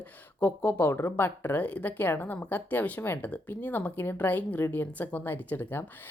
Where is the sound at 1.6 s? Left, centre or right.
Left.